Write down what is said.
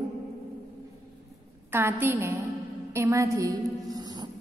કાંતીને એમાંથી.